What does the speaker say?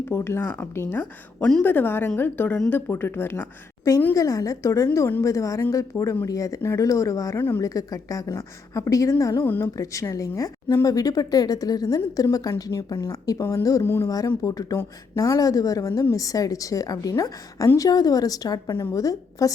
போடலாம் அப்படின்னா 9 வாரங்கள் தொடர்ந்து போட்டுட்டு வரலாம். பெண்களால் தொடர்ந்து 9 வாரங்கள் போட முடியாது. நடுவில் ஒரு வாரம் நம்மளுக்கு கட் ஆகலாம். அப்படி இருந்தாலும் ஒன்றும் பிரச்சனை இல்லைங்க. நம்ம விடுபட்ட இடத்துல இருந்து திரும்ப கண்டினியூ பண்ணலாம். இப்போ வந்து ஒரு 3 வாரம் போட்டுட்டோம், 4வது வாரம் வந்து மிஸ் ஆகிடுச்சு அப்படின்னா 5வது வாரம் ஸ்டார்ட் பண்ணும்போது ஃபஸ்ட்